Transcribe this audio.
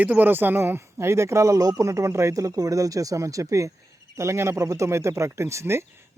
రైతు భరోసాను 5 ఎకరాల లోపు ఉన్నటువంటి రైతులకు విడుదల చేశామని చెప్పి తెలంగాణ ప్రభుత్వం అయితే ప్రకటించింది.